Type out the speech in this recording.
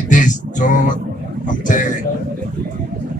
देश जो आमचे.